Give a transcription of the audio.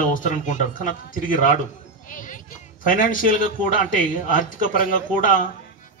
వస్తారనుకుంటారు, కానీ అతను తిరిగి రాడు. ఫైనాన్షియల్గా కూడా, అంటే ఆర్థిక పరంగా కూడా.